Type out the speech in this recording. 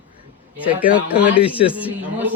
ചെക്കനൊക്കെ അങ്ങോട്ട് വിശ്വസിച്ചു.